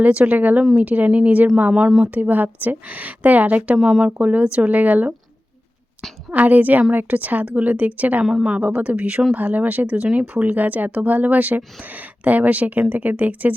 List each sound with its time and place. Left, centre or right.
0.0 s speech: right
6.3 s speech: right
8.2 s a woman's voice: centre
8.6 s speech: right